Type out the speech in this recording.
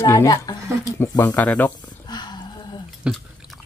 Ini mukbang karedok.